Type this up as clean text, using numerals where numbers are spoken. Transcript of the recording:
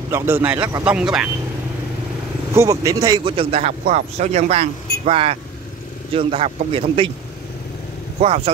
Đoạn đường này rất là đông các bạn. Khu vực điểm thi của trường Đại học Khoa học Xã hội Nhân văn và trường Đại học Công nghệ Thông tin. Khoa học Xã.